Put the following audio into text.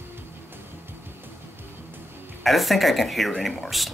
I don't think I can hear any more.